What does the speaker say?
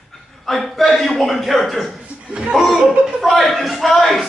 I beg you, woman character, who fried this rice?